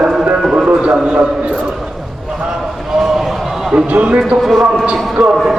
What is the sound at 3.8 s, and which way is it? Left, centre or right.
Speech, right.